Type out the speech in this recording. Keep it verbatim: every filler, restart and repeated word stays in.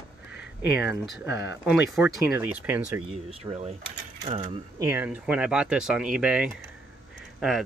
And uh, only fourteen of these pins are used, really. Um, and when I bought this on eBay, uh,